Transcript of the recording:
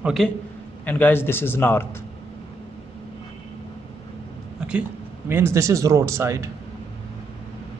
Okay, and guys, this is north. Okay, means this is roadside.